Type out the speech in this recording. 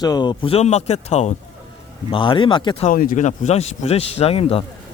저 부전 마켓타운. 말이 마켓타운이지 그냥 부전시장입니다.